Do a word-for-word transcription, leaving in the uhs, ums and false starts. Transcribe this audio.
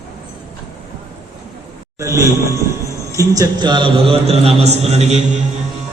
ಅಲ್ಲಿ ಕಿಂಚತ್ ಕಾಲ ಭಗವಂತನ ನಾಮಸ್ಮರಣೆಗೆ.